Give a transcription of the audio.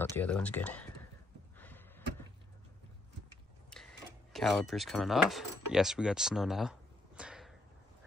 Oh, the other one's good. Caliper's coming off. Yes, we got snow now.